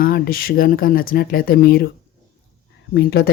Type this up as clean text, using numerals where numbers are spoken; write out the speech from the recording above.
Dish కనుక నచ్చినట్లయితే మీరు మీ ఇంట్లో.